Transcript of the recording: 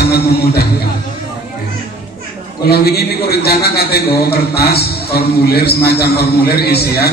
Sangat memudahkan. Kalau ingin niku rencana kate nggawa kertas, formulir, semacam formulir isian.